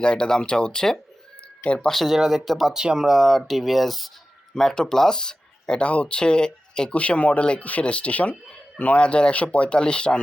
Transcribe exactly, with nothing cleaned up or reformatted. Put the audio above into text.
গাড়িটার দাম চাওয়া হচ্ছে। এর পাশে যেটা দেখতে পাচ্ছি আমরা TVS metro plus, এটা হচ্ছে একুশে মডেল, একুশে রেজিস্ট্রেশন, নয় হাজার একশো পঁয়তাল্লিশ রান।